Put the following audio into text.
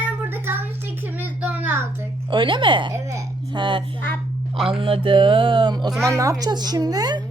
Burada kalmıştı, ikimiz de onu aldık. Öyle mi? Evet. He. Anladım. O zaman ne yapacağız şimdi?